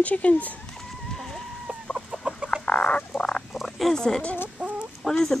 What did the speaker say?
Chickens. What is it? What is it,